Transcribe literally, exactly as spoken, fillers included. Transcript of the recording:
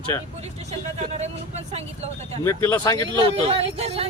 मी police स्टेशनला जाणार आहे म्हणून पण सांगितलं होतं त्यांना. मी तिला सांगितलं होतं.